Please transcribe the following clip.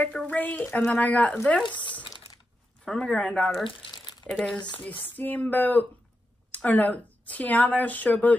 Decorate. And then I got this from my granddaughter. It is the Steamboat, oh no, Tiana Showboat.